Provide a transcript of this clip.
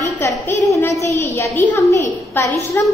करते रहना चाहिए। यदि हमने परिश्रम